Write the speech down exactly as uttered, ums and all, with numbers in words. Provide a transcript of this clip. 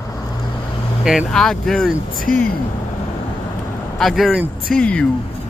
And I guarantee, I guarantee you,